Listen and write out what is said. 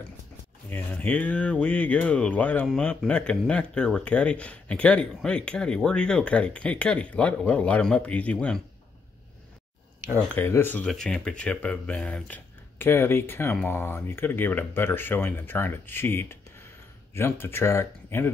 And here we go. Light them up, neck and neck there with Caddy. And Caddy, hey, Caddy, where do you go, Caddy? Hey, Caddy, light them up, easy win. Okay, this is the championship event. Caddy, come on. You could have gave it a better showing than trying to cheat. Jump the track, ended.